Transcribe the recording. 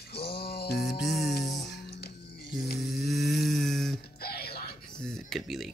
Bzz, bzz, bzz. Could be like.